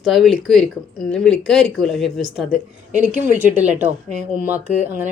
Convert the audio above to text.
ഉസ്താദ് വിളിക്കുമായിരിക്കും, എന്തെങ്കിലും വിളിക്കാമായിരിക്കുമല്ലോ ഷെഫി ഉസ്താദ്. എനിക്കും വിളിച്ചിട്ടില്ല കേട്ടോ. ഉമ്മാക്ക് അങ്ങനെ.